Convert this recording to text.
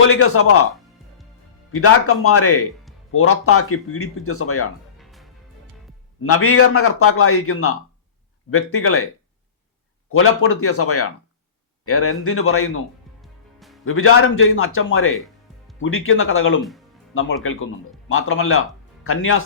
കത്തോലിക്ക സഭ പിതാക്കന്മാരെ പുറത്താക്കി പീഡിപ്പിച്ച സഭയാണ്. നവീകരണകർത്താക്കളായിരിക്കുന്ന വ്യക്തികളെ കൊലപ്പെടുത്തിയ സഭയാണ്. ഏറെ എന്തിനു പറയുന്നു, വ്യഭിചാരം ചെയ്യുന്ന അച്ഛന്മാരെ പിടിക്കുന്ന കഥകളും നമ്മൾ കേൾക്കുന്നുണ്ട്. മാത്രമല്ല, കന്യാ